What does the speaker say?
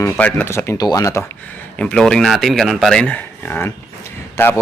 Part na to sa pintuan na to. Yung flooring natin, ganun pa rin. Yan. Tapos,